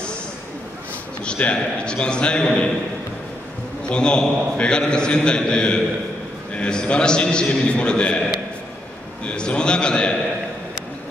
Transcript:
そして一番最後に、このベガルタ仙台という、素晴らしいチームに来れて、その中で。